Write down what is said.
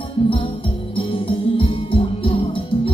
เฮาเอ๋ย